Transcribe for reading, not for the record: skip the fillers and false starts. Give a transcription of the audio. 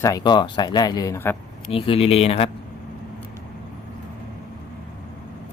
ใส่ก็ใส่ได้เลยนะครับ นี่คือรีเลย์นะครับ